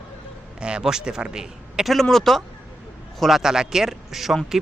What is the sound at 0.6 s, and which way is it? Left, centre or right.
A man's voice, centre.